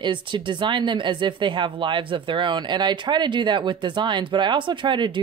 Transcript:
is to design them as if they have lives of their own. And I try to do that with designs, but I also try to do